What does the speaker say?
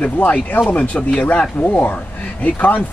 Light elements of the Iraq War, a conflict.